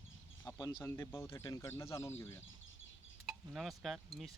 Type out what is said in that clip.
आपण संदीप भाऊ थेटेंकडनं जाणून घेऊया. नमस्कार, मी.